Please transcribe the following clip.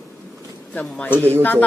就唔係佢哋要做。單單。